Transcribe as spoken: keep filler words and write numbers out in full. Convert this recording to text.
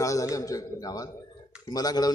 शाळा झाली आमच्या गावात, की मला घडवण्यात.